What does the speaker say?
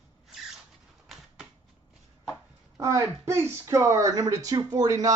All right, base card number to 249.